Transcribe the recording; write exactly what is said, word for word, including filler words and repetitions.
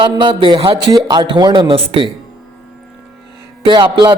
त्यांना देहाची आठवण नसते. ते आपला.